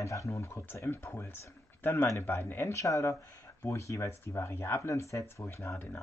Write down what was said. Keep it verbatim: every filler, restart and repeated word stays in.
Einfach nur ein kurzer Impuls. Dann meine beiden Endschalter, wo ich jeweils die Variablen setze, wo ich nachher den